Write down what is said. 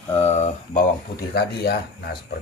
bawang putih tadi ya. Nah, seperti